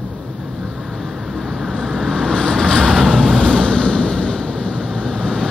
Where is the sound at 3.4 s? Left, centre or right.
Left.